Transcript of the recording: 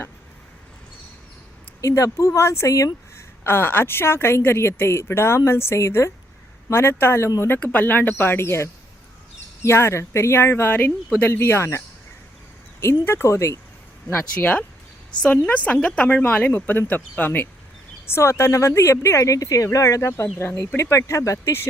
இந்த பூவால் செய்யும் அர்ஷா கைங்கரியத்தை விடாமல் செய்து மனத்தாலும் உனக்கு பல்லாண்டு பாடிய யார்? பெரியாழ்வாரின் புதல்வியான இந்த கோதை நாச்சியார் சொன்ன சங்க தமிழ் மாலை 30 தப்பாமே. ஸோ தன்னை வந்து எப்படி ஐடென்டிஃபை எவ்வளோ அழகாக பண்ணுறாங்க. இப்படிப்பட்ட பக்தி.